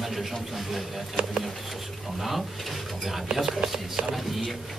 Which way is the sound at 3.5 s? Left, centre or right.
Right.